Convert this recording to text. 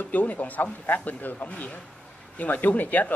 Chú này còn sống thì phát bình thường không gì hết, nhưng mà chú này chết rồi.